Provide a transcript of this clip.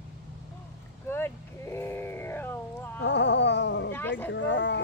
Good girl. Wow. Oh, good girl.